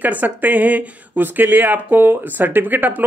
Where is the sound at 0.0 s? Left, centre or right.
Right.